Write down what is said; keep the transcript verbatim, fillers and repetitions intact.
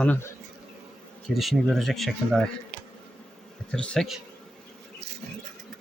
Girişini görecek şekilde getirirsek.